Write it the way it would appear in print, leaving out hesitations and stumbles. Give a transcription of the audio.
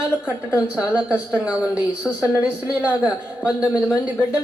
కట్టడం చాలా కష్టంగా ఉంది. సూసన్న వెస్లీలాగా 19 మంది బిడ్డలు.